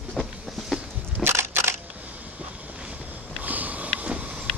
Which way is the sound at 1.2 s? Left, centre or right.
Right.